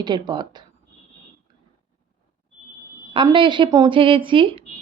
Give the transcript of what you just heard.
পথ। আমরা এসে পৌঁছে গেছি।